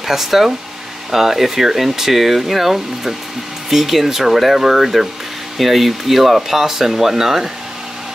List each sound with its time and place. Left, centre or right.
0.0 s speech: centre
5.6 s speech: centre